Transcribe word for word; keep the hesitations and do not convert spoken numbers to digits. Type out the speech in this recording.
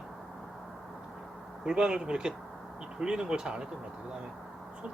골반을 좀 이렇게 돌리는 걸 잘 안 했던 것 같아요. 그 다음에 손.